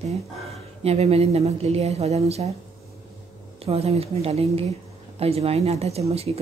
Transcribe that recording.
हैं। यहाँ पे मैंने नमक ले लिया है स्वादानुसार। थोड़ा सा हम इसमें डालेंगे अजवाइन आधा चम्मच की।